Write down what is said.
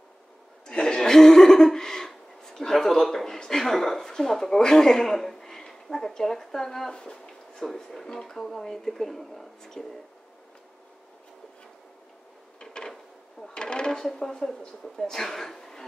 好きなるほどって思いました。好きなとこが見えるので、なんかキャラクターがそうですよね。の顔が見えてくるのが好きで、なんか肌色出版するとちょっとテンションが。